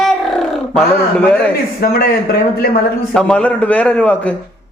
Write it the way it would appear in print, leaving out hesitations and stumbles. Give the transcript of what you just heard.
മലരുണ്ട് വേറെ. മിസ്, നമ്മുടെ പ്രേമത്തിലെ മലർ മിസ്. ആ, മലരുണ്ട്. വേറെ ഒരു വാക്ക്.